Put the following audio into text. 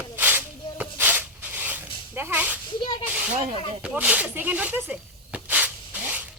দেখায়। উঠতেছে, সেকেন্ড উঠতেছে।